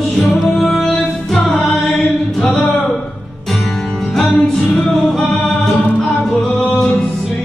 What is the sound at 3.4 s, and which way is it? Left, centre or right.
Music, centre.